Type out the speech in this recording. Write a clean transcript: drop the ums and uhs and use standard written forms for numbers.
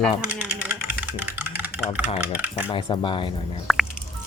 รอบ ทำงานเลย รอบถ่ายแบบสบายๆหน่อยนะครับ